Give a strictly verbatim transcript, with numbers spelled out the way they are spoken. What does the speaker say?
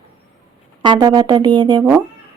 আদা বাটা দিয়ে দেব।